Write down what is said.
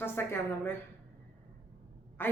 ഡ്രസ്സൊക്കെയാണ് നമ്മൾ.